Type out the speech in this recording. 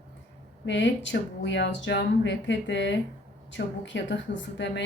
Ve çabuğu yazacağım. Rapide çabuk ya da hızlı demek.